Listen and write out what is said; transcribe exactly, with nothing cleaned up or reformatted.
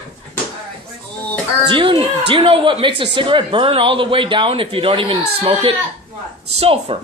Do you, do you know what makes a cigarette burn all the way down if you don't even smoke it? What? Sulfur.